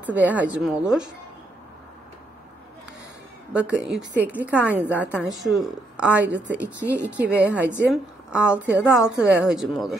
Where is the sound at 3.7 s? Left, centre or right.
Centre.